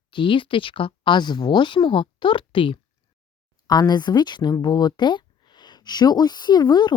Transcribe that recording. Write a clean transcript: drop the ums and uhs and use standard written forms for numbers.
тістечка, а з восьмого торти. А незвичним було те, що усі вироби